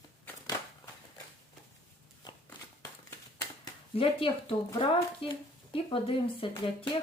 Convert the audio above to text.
Для тех, кто в браке, і подивимося для тех,